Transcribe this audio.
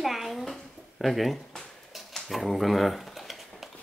Klein. Okay. I'm gonna.